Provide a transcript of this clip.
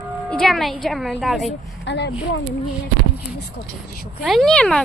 Idziemy, idziemy dalej. Jezu, ale broń mnie, jak on tu wyskoczy gdzieś, okej? Ale nie ma.